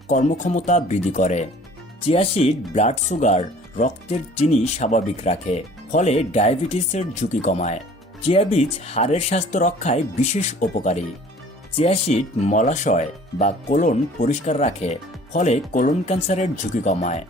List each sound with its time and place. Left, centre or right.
0.1 s speech: left